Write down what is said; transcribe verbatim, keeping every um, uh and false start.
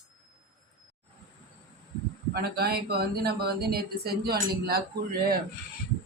வணக்கம். இப்போ வந்து நம்ம வந்து நேற்று செஞ்சோம் இல்லைங்களா கூழ்.